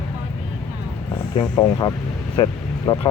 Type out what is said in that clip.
เที่ยงตรงครับ เสร็จแล้วเข้า